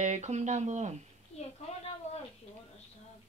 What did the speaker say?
Comment down below. Yeah, comment down below if you want us to have.